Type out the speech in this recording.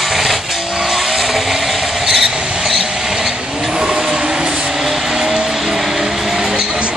And it looks